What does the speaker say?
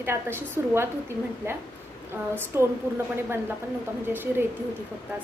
आताशी सुरुवात होती म्हटल्या, स्टोन पूर्णपणे बनला पण नव्हता, म्हणजे अशी रेती होती फक्त.